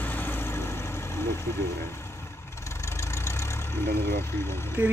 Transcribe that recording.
लोग शुद्ध हो रहे हैं।